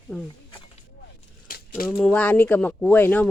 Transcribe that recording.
เออ มื้อวานนี่ก็หมากกล้วยเนาะ